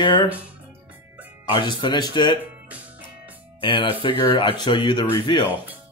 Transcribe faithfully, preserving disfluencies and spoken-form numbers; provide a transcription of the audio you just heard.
Here, I just finished it, and I figured I'd show you the reveal.